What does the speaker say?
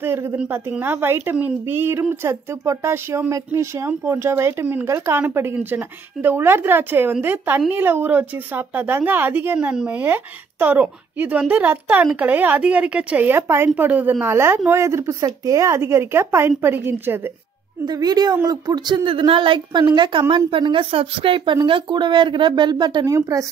இருக்குதுன்னு பார்த்தீங்கன்னா vitamin B, இரும்பு சத்து, பொட்டாசியம், மெக்னீசியம் போன்ற வைட்டமின்கள் காணப்படுகின்றன. இந்த உலர் திராட்சையை வந்து தண்ணியில் ஊற வச்சு சாப்பிட்டாதாங்க அதிக நன்மையை தரும். இது வந்து இரத்த அணுக்களை அதிகரிக்க செய்ய பயன்படுவதனால நோய் எதிர்ப்பு சக்தியை அதிகரிக்க பயன்படுகின்றது. இந்த வீடியோ உங்களுக்கு பிடிச்சிருந்ததுன்னா லைக் பண்ணுங்கள், கமெண்ட் பண்ணுங்கள், சப்ஸ்கிரைப் பண்ணுங்கள், கூடவே இருக்கிற பெல் பட்டனையும் ப்ரெஸ்.